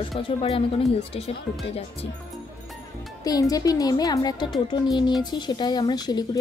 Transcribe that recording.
10 বছর পরে আমি কোনো হিল স্টেশন ঘুরতে যাচ্ছি। তো এনজেপি নেমে আমরা একটা টোটো নিয়ে নিয়েছি, সেটাই আমরা শিলিগুড়ি।